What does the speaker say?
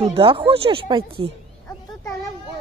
Туда хочешь пойти? А тут она.